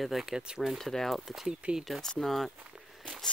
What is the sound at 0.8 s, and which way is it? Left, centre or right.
Speech, centre.